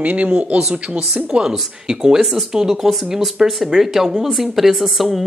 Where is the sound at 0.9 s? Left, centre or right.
Right.